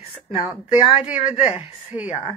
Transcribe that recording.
Now, the idea of this here